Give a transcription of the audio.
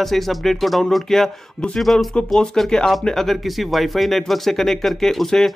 से इस अपडेट को डाउनलोड किया, दूसरी बार उसको पॉज करके आपने अगर किसी वाईफाई नेटवर्क से कनेक्ट करके उसे